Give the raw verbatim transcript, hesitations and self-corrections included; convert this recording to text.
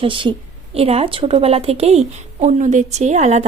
এরা ছোটবেলা থেকেই অন্যদের চেয়ে আলাদা।